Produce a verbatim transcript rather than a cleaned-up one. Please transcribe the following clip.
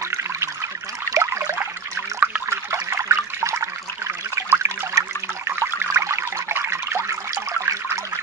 And the best sex ever. I always receive the best oral sex I've ever. Reddit page. My very own sex. I want to give a sex.